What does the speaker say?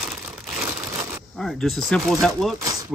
All right, just as simple as that looks.